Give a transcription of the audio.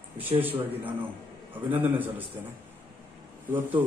ವಿಶೇಷವಾಗಿ ನಾನು ಅಭಿನಂದನೆ ಸಲ್ಲಿಸ್ತೇನೆ. ಇವತ್ತು.